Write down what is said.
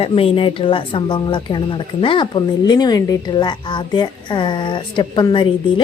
മെയിനായിട്ടുള്ള സംഭവങ്ങളൊക്കെയാണ് നടക്കുന്നത്. അപ്പോൾ നെല്ലിന് വേണ്ടിയിട്ടുള്ള ആദ്യ സ്റ്റെപ്പ് എന്ന രീതിയിൽ.